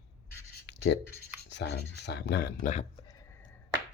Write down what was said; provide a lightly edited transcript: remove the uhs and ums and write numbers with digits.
7 3 3นานนะครับ